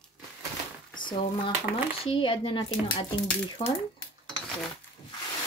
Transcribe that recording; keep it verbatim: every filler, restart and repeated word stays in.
So, mga kamamshi, add na natin yung ating bihon. So,